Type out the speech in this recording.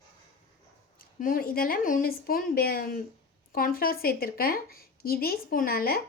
இதில் 3 spoon cornflour சேர்த்துருக்கேன். இதே ஸ்பூனால்.